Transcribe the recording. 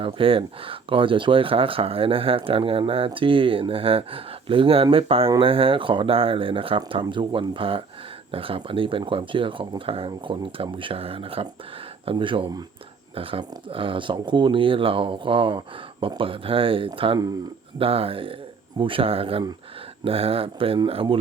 เพศ ก็จะช่วยค้าขายนะฮะการงานหน้าที่นะฮะหรืองานไม่ปังนะฮะขอได้เลยนะครับทำทุกวันพระนะครับ อันนี้เป็นความเชื่อของทางคนกัมพูชานะครับท่านผู้ชม นะครับสองคู่นี้เราก็มาเปิดให้ท่านได้ บูชากัน นะฮะเป็นอมู